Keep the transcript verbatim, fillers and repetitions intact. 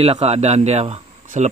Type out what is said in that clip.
Inilah keadaan dia selepas.